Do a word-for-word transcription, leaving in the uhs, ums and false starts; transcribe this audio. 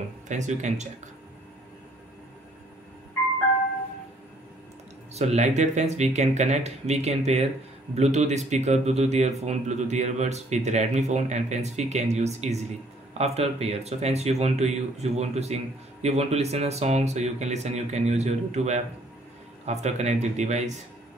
Friends, you can check. So like that friends, we can connect, we can pair Bluetooth speaker, Bluetooth earphone, Bluetooth earbuds with Redmi phone, and friends we can use easily after pair. So friends, you want to you, you want to sing, you want to listen a song, so you can listen, you can use your YouTube app after connect the device.